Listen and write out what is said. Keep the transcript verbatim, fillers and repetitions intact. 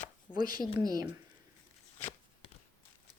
Вихідні.